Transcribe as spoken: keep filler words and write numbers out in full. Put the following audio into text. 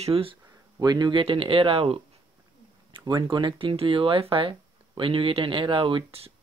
Issues when you get an error when connecting to your Wi-Fi, when you get an error with.